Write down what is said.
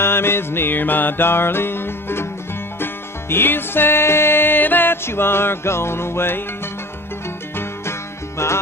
Time is near, my darling. You say that you are gone away.